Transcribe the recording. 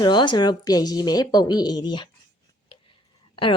ဆိုတော့ကျွန်တော်တို့ပြန်ရေးမယ်ပုံ area။ အဲ့